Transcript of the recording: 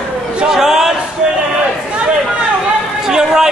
Sean, straight ahead. Straight. To your right.